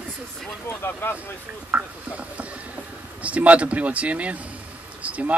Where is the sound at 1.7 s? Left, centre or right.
Right.